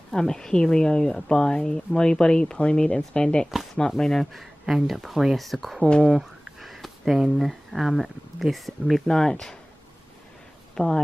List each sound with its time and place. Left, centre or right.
0.1 s speech: centre
3.9 s speech: centre
5.9 s speech: centre
6.1 s a sound: centre
7.2 s speech: centre
9.0 s speech: centre
10.7 s a sound: centre